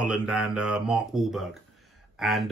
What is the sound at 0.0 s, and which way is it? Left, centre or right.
Speech, centre.